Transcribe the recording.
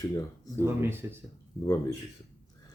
2 місяці. 2 місяці.